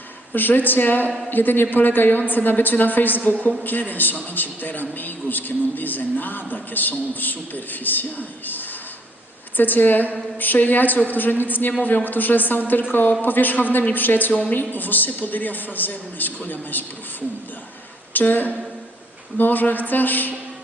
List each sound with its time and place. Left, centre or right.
0.3 s a man's voice: left
9.6 s a man's voice: left